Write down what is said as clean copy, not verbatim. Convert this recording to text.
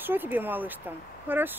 Что тебе, малыш, там? Хорошо.